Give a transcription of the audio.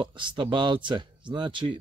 Stabalce. Znači,